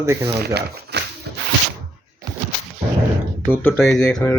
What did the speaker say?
দেখে নেওয়া যাক। তো উত্তরটা এই যে এখানে।